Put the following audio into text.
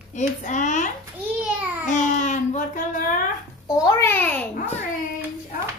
It's an Yeah. And what color? Orange. Orange.